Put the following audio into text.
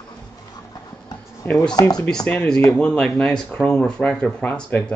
And what seems to be standard is you get one like nice chrome refractor prospect